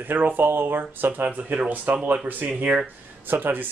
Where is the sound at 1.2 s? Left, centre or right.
Right.